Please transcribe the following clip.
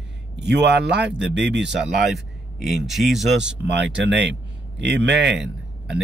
You are alive, the baby is alive, in Jesus' mighty name. Amen. And